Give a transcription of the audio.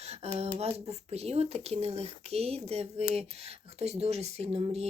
У вас був період такий нелегкий, де ви хтось дуже сильно мріяв.